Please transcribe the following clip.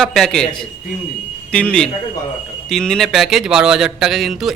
Package 3 দিন। 3 দিন। Package 12,000 টাকা। 3 দিনে প্যাকেজ 12,000 টাকা কিন্তু।